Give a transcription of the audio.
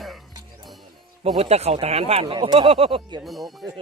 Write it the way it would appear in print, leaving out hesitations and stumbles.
บ่บุตรเขาทหารผ่านเลย เก็บมันหก